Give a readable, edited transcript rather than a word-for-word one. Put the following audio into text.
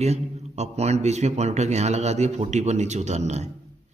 और पॉइंट बीच में पॉइंट उठा के यहाँ लगा दिए, 40 पर नीचे उतारना है।